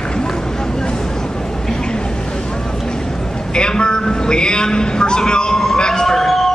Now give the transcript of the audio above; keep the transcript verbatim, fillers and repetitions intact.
Amber Leanne Percival Maxbury.